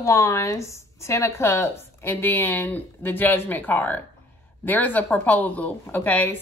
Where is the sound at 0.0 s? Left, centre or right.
Left.